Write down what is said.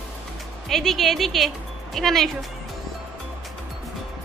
এদিকে এদিকে, এখানে এসো।